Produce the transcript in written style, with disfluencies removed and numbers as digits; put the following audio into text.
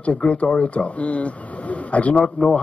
A great orator. I do not know.